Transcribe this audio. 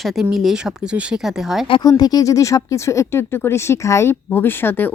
সাথে মিলে সবকিছু শেখাতে হয়। এখন থেকে যদি সবকিছু একটু একটু করে শিখাই, ভবিষ্যতে।